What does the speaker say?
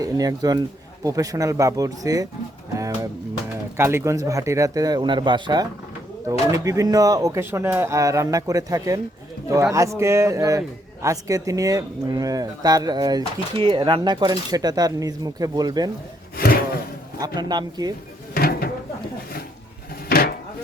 ইনি একজন প্রফেশনাল বাবুর্চি, কালীগঞ্জ ভাটিরাতে ওনার বাসা। তো উনি বিভিন্ন ওকেশনে রান্না করে থাকেন। তো আজকে তিনি তার কি কি রান্না করেন সেটা তার নিজ মুখে বলবেন। তো আপনার নাম কি?